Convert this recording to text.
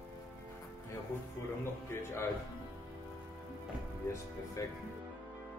Heel goed, voer hem nog een keertje uit. Yes, perfect.